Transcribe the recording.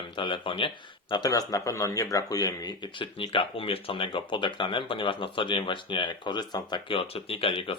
telefonie. Natomiast na pewno nie brakuje mi czytnika umieszczonego pod ekranem, ponieważ na co dzień właśnie korzystam z takiego czytnika i jego.